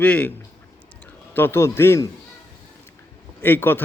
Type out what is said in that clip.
ততদিন এই কথা।